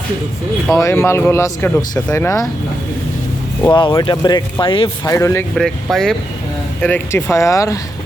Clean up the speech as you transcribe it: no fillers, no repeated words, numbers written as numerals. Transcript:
ও, এই মালগুলো আজকে ঢুকছে, তাই না? ওয়াও, এটা brake pipe, hydraulic brake pipe, rectifier.